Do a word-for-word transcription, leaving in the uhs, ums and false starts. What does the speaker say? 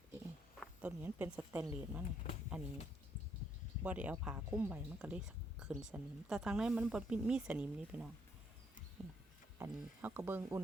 ตัวนี้มันเป็นสแตนเลสมั้งนี่อันนี้ บ่ได้เอาผ้าคลุมไว้มันก็เลยขึ้นสนิม แต่ทางในมันบ่มีสนิมนี่พี่น้อง อันนี้เฮาก็เบิ่งอุณ